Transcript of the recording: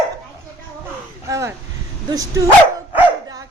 আবার দুষ্টু।